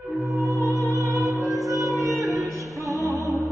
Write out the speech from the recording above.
Zamieszka.